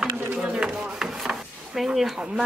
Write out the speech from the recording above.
美女好慢。